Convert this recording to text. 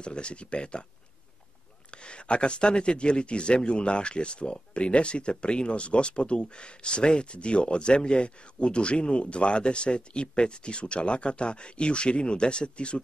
45. A kad stanete dijeliti zemlju u nasljedstvo, prinesite prinos Gospodu svet dio od zemlje u dužinu 25.000 lakata i u širinu 10.000.